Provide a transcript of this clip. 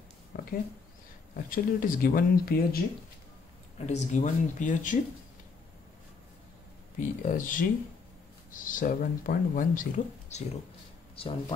Okay, actually it is given in PSG. It is given in PSG 7.100, 7.